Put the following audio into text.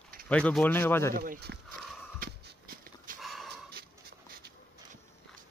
भाई कोई बोलने की आवाज़ आ रही है।